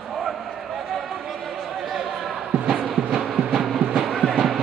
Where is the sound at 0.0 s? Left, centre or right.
Centre.